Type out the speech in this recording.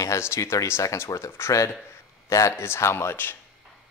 Has 230 seconds worth of tread. That is how much.